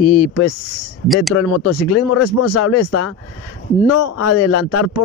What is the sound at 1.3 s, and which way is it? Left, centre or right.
A man's voice, left.